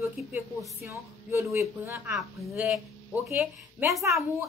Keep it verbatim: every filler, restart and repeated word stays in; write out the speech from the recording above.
Ki prekosyon yo dwe pran apre, ok? Mes amours.